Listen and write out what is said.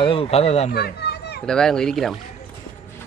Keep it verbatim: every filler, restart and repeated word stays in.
கதை தான். இதில் வேற இருக்கிறோம்.